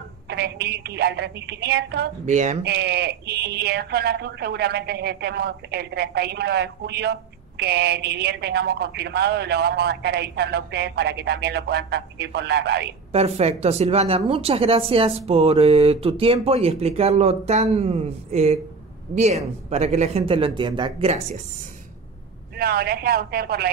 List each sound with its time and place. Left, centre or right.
0.3 s speech: right
2.2 s speech: right
2.6 s speech: right
13.1 s speech: right
22.6 s speech: right